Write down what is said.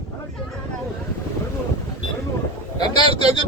2500.